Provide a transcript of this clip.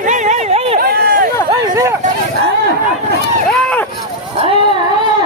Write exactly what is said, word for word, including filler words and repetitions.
ఆ, ఆ.